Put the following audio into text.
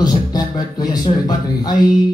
September 2023. Yes, sir, but I